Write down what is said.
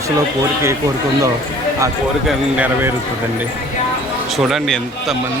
మనసులో కోరిక ఏ కోరిక ఉందో ఆ కోరిక నెరవేరుతుందండి. చూడండి ఎంతమంది.